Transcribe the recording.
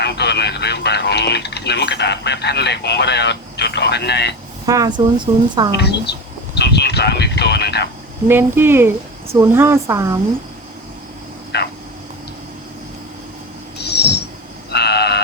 ตัวหนึ่งลืมไปผมในมันกระดาษแบบแผ่นเล็กผมไม่ได้เอาจุดออกแผ่นใหญ่ ค่ะ003 003อีกตัวหนึ่งครับ เน้นที่053 ครับ